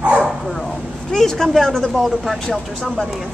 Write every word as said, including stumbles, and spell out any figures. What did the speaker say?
Good girl. Please come down to the Boulder Park shelter, somebody, and